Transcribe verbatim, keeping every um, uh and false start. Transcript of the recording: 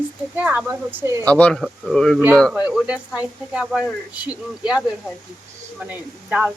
থেকে আবার হচ্ছে আবার ওইগুলা ইয়া হয়, ওইটার সাইড থেকে আবার শি- ইয়া বের হয় কি, মানে ডাল।